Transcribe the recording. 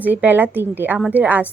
বেলা 3টে আমাদের।